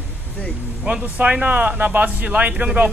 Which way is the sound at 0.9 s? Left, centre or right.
Right.